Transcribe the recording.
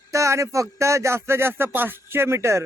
आणि फक्त जास्तीत जास्त 500 मीटर.